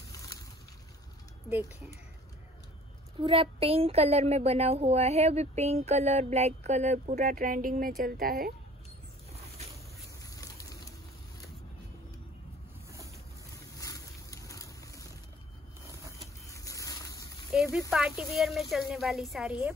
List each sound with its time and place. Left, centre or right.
0.1 s boat: centre
3.2 s a woman's voice: centre
9.3 s boat: right
10.3 s a sound: centre
13.7 s a sound: centre
15.8 s vehicle: centre
16.4 s vehicle: centre
17.5 s a woman's voice: centre